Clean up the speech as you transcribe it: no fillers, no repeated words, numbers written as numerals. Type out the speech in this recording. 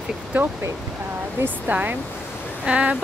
Topic this time.